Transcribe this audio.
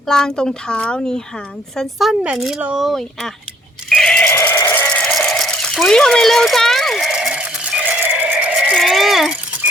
ล่างตรงเท้านี่หางสั้นๆแบบนี้เลยอ่ะ อุ้ยทำไมเร็วจัง แม่